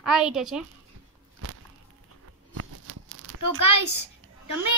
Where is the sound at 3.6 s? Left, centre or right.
Left.